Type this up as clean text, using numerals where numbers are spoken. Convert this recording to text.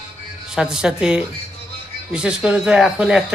সাথে সাথে বিশেষ করে তো এখন একটা।